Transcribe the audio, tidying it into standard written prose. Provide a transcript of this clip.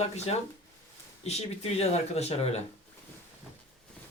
Takacağım. İşi bitireceğiz arkadaşlar öyle.